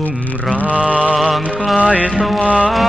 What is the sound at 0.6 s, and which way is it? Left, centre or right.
Mantra, right.